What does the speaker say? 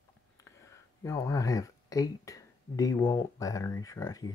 Y'all, I have 8 DeWalt batteries right here.